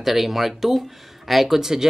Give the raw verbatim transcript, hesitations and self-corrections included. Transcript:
Ray Mark two, I could suggest